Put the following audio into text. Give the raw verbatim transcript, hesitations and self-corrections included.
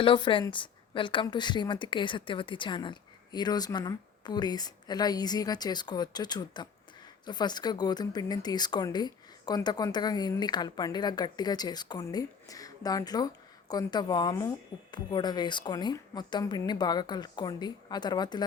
Hello friends, welcome to Shrimati K Satyavathi channel. ఈరోజు మనం పూరీస్ ఎలా ఈజీగా చేసుకోవచ్చో చూద్దాం. సో ఫస్ట్గా గోధుమ పిండిని తీసుకోండి, కొంత కొంతగా నీళ్ళని కలపండి, ఇలా గట్టిగా చేసుకోండి. దాంట్లో కొంత వాము, ఉప్పు కూడా వేసుకొని మొత్తం పిండిని బాగా కలుపుకోండి. ఆ తర్వాత ఇలా.